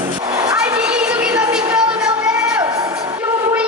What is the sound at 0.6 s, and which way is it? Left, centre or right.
Music, centre.